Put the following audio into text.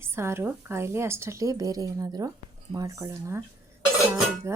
ಸಾರು ಕಾಯಲಿ, ಅಷ್ಟರಲ್ಲಿ ಬೇರೆ ಏನಾದರೂ ಮಾಡ್ಕೊಳ್ಳೋಣ. ಸಾರೀಗ.